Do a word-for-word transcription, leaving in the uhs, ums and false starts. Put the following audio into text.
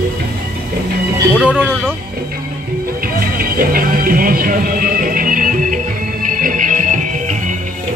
ওঠো ওঠো ওঠো। নমস্কার।